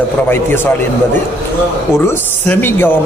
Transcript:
வைத்தியசாலை என்பது ஒரு செமி.